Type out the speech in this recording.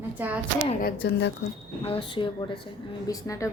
চা আছে, আর একজন দেখো আবার শুয়ে পড়েছে। আমি বিছনাটা।